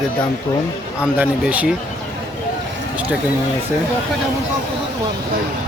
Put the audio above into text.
দাম কম, আমদানি বেশি, স্টকে মাল আছে।